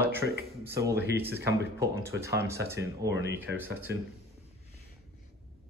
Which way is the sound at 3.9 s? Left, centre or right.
Right.